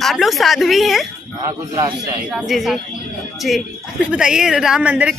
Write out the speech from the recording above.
आप लोग साध्वी हैं? हाँ, गुजरात से आए। जी जी जी। कुछ बताइए राम मंदिर।